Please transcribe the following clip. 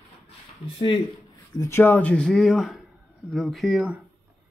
You see, the charge is here. Look here.